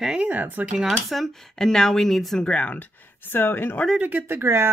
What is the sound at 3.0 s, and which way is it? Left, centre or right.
Speech, left.